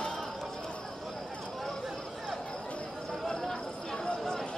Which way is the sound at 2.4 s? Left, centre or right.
Centre.